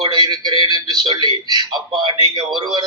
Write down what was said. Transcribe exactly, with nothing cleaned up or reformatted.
இருக்கிறேன் என்று சொல்லி அப்பா நீங்க ஒருவர்.